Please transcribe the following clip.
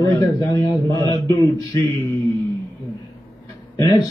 Right there, Donny Osmond. Bonaduce. And that's